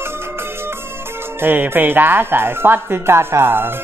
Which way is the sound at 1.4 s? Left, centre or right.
Right.